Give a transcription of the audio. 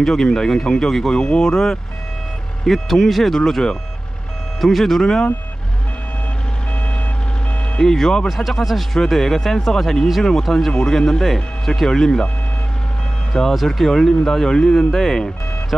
경적입니다. 이건 경적이고 요거를 이게 동시에 눌러줘요. 동시에 누르면 이게 유압을 살짝 살짝씩 줘야 돼요. 얘가 센서가 잘 인식을 못하는지 모르겠는데 저렇게 열립니다. 자, 저렇게 열립니다. 열리는데, 자,